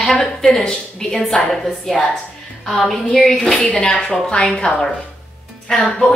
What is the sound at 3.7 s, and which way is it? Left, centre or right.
A woman's voice, left.